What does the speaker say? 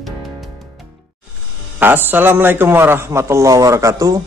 Assalamualaikum warahmatullahi wabarakatuh.